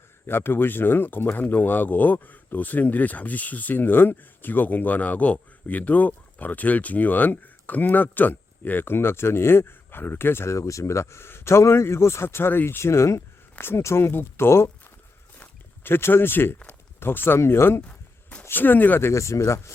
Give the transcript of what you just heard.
앞에 보시는 건물 한 동하고 또 스님들이 잠시 쉴 수 있는 기거 공간하고 여기 또 바로 제일 중요한 극락전, 예, 극락전이 바로 이렇게 자리 잡고 있습니다. 자, 오늘 이곳 사찰의 위치는 충청북도 제천시 덕산면 신현리가 되겠습니다.